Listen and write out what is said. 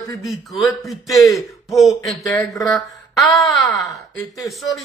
Public réputé pour intègre a été sollicité.